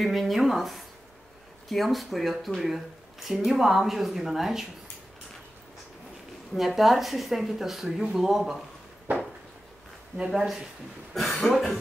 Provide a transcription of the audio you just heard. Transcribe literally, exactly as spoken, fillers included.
Priminimas tiems, kurie turi senyvo amžiaus giminaičius. Nepersistenkite su jų globa. Nepersistenkite. Duokite.